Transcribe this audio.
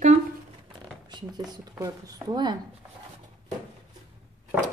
В общем, здесь все такое пустое.